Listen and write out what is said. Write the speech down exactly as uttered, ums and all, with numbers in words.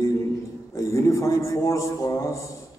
A unified force for us.